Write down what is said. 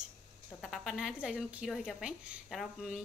ତ ତା ବାପା ନାହାନ୍ତି, ଯାଇଛନ୍ତି କ୍ଷୀର ହେଇକା ପାଇଁ, କାରଣ।